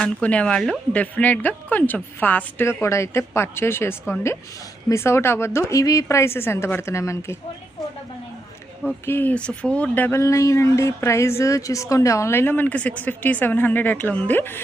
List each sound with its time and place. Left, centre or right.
0.0 s speech: centre
0.9 s a woman's voice: centre
2.8 s a woman's voice: left
5.8 s a woman's voice: left
9.0 s a woman's voice: left
9.3 s speech: centre
10.2 s a woman's voice: left